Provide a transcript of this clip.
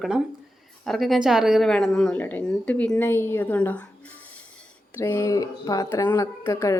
അവർക്കൊക്കെ ചാറ് കറി വേണമെന്നൊന്നുമില്ല കേട്ടോ. എന്നിട്ട് പിന്നെ ഈ അതുണ്ടോ ഇത്രയും പാത്രങ്ങളൊക്കെ.